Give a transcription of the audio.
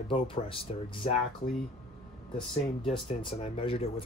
Bow press. They're exactly the same distance, and I measured it with